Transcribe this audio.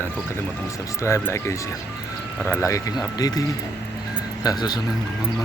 Huwag kalimutan mag-subscribe, like, and share para lagi kayong updated sa susunod ng mga.